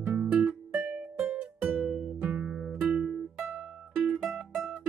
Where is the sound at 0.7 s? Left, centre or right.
Centre.